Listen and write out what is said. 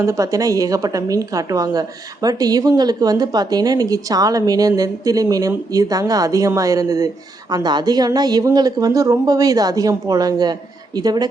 வந்து பார்த்தீங்கன்னா ஏகப்பட்ட மீன் காட்டுவாங்க. பட் இவங்களுக்கு வந்து பார்த்தீங்கன்னா இன்றைக்கி சால மீன், நெத்திலி மீன் இது தாங்க அதிகமாக இருந்தது. அந்த அதிகம்னா இவங்களுக்கு வந்து ரொம்பவே இது அதிகம் போலங்க. இதை விட.